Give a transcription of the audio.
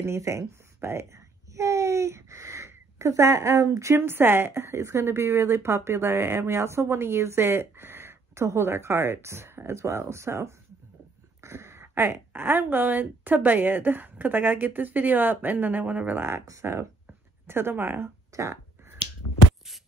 Anything, but yay. Because that gym set is going to be really popular, and we also want to use it to hold our cards as well. So, all right, I'm going to bed because I got to get this video up and then I want to relax. So, till tomorrow. Ciao.